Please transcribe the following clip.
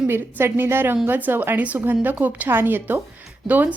चटणीला रंग, चव आणि सुगंध खूप छान येतो. 2